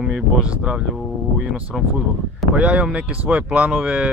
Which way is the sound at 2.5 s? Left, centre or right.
Right.